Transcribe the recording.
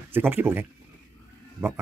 C'est compliqué pour rien. Bon.